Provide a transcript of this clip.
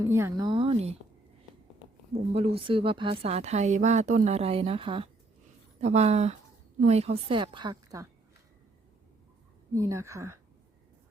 อหย่างน้อนี่ บุ๋มบ่รู้ชื่อว่าภาษาไทยว่าต้นอะไรนะคะ แต่ว่าหน่วยเขาแสบคักจ้ะ นี่นะคะ